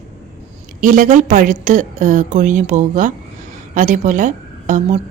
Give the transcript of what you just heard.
ഇലകൾ പഴുത്ത് കൊഴിഞ്ഞു പോവുക, അതേപോലെ.